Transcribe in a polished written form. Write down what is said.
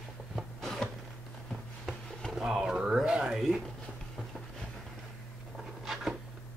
All right.